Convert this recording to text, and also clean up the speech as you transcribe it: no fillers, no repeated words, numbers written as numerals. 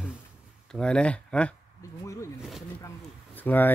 ថ្ងៃនេះហ៎ ថ្ងៃ។